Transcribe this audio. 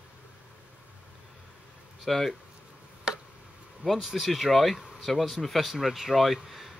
So once this is dry, so once the Mephiston Red's dry,